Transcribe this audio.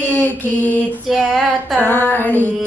ખીચ્યા તાણી.